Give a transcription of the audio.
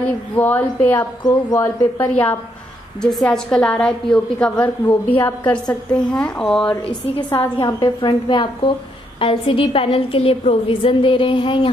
Wall पे आपको wallpaper या आप जैसे आजकल आ रहा है पीओपी का वर्क, वो भी आप कर सकते हैं। और इसी के साथ यहाँ पे फ्रंट में आपको एलसीडी पैनल के लिए प्रोविज़न दे रहे हैं।